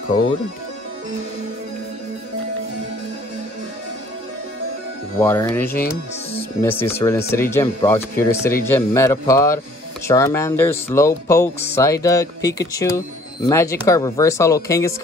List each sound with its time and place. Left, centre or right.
5.2 s speech: centre
5.7 s speech: left
6.6 s speech: centre